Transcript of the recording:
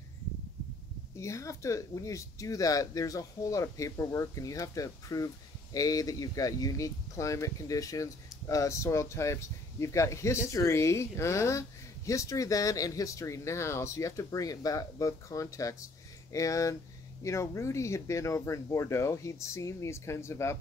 You have to, when you do that, there's a whole lot of paperwork, and you have to prove, A, that you've got unique climate conditions, soil types, you've got history, history then and history now. So you have to bring it back, both contexts. And, you know, Rudy had been over in Bordeaux. He'd seen these kinds of